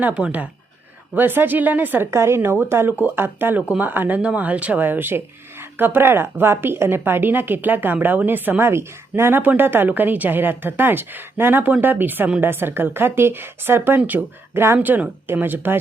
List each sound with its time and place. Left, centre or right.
0.1 s speech: centre
2.0 s speech: right
9.4 s speech: right